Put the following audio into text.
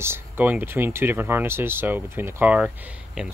Going between two different harnesses, so between the car and the